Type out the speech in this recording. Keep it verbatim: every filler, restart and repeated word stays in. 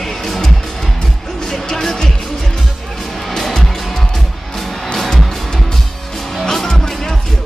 Who's it gonna be? Who's it gonna be? How about my nephew?